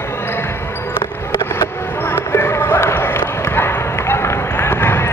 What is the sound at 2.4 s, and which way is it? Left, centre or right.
Run, left.